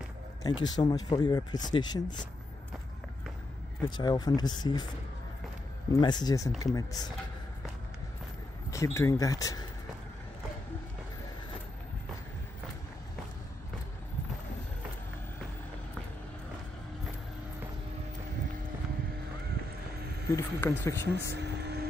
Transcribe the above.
Thank you so much for your appreciations, which I often receive messages and comments. Keep doing that. Beautiful constructions.